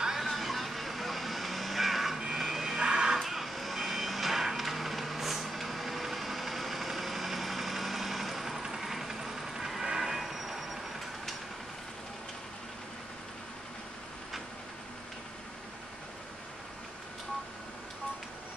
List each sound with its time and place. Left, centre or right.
0.3 s vehicle: centre
2.1 s vehicle: centre
2.8 s music: right
3.2 s vehicle: centre
8.8 s train: centre
10.2 s vehicle: centre